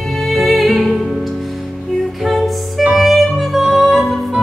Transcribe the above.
You can sing with all the